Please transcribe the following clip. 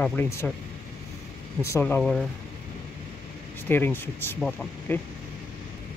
Properly install our steering switch button. Okay.